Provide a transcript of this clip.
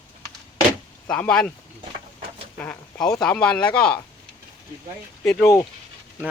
3 วัน นะฮะเผา3 วันแล้วก็ ปิดไว้ ปิดรู